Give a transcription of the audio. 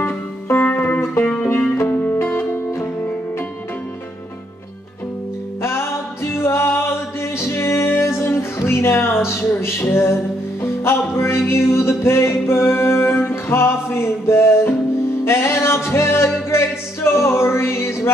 I'll do all the dishes and clean out your shed. I'll bring you the paper and coffee in bed, and I'll tell you great stories.